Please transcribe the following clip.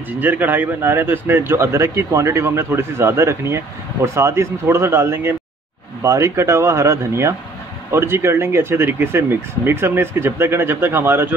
Ginger कढ़ाई बना रहे हैं तो इसमें जो अदरक की क्वांटिटी हमने थोड़ी सी ज़्यादा रखनी है और साथ ही इसमें थोड़ा सा डाल देंगे बारीक कटा हुआ हरा धनिया और जी कर लेंगे अच्छे तरीके से मिक्स। मिक्स हमने इसके जब तक करना है जब तक हमारा जो